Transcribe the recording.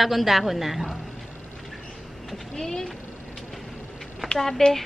Bagong dahon na. Okay. Sabi.